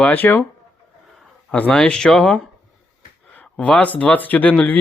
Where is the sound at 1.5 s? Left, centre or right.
Centre.